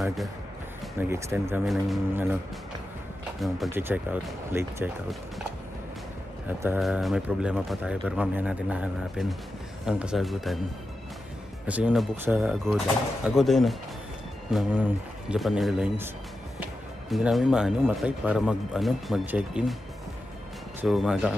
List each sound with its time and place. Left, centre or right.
0.9 s speech: centre
3.3 s speech: centre
6.6 s speech: centre
11.6 s speech: centre
17.1 s speech: centre
20.8 s speech: centre